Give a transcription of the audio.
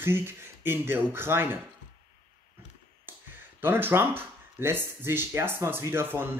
Krieg in der Ukraine. Donald Trump lässt sich erstmals wieder von